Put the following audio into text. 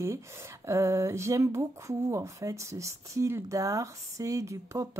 J'aime beaucoup en fait ce style d'art, c'est du pop.